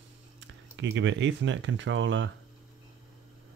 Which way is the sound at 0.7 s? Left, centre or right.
Right.